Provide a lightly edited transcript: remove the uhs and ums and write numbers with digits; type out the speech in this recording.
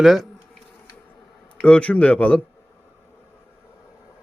Ölçüm de yapalım.